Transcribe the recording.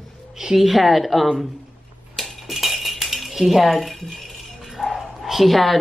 She had